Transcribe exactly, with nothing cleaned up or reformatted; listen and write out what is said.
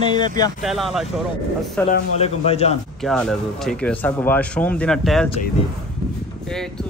नहीं वे पिया टाइलां वाला शोरूम। अस्सलाम वालेकुम भाईजान, क्या हाल है? ठीक है। सबको वाशरूम दी ना टाइल चाहिए। ए।